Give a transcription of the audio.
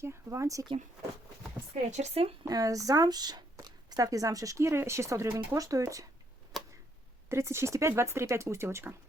Вансики. Скетчерси, замш, вставки замші шкіри, 600 гривень коштують. 36,5, 23,5 устілочка.